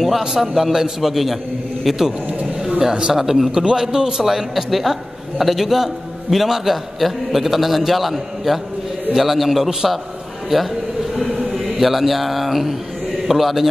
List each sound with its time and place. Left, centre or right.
0.3 s a man's voice: centre
3.1 s a man's voice: centre